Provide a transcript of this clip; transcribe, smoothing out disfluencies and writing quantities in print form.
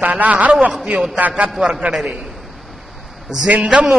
تعالی هر وخت یو طاقت ورکړی دی، زنده.